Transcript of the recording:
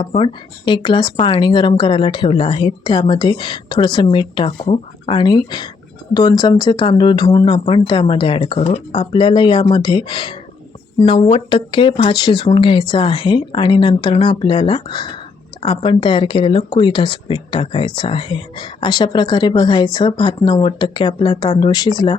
आपण एक ग्लास पाणी गरम करायला ठेवलं आहे, त्यामध्ये थोडंसं मीठ टाकू आणि 2 चमचे तांदूळ धुवून आपण त्यामध्ये ॲड करू. आपल्याला यामध्ये 90% भात शिजवून घ्यायचा आहे आणि नंतर ना आपल्याला आपण तयार केलेलं कुळिथाचं पीठ टाकायचं आहे. अशा प्रकारे बघायचं, भात 90% आपला तांदूळ शिजला.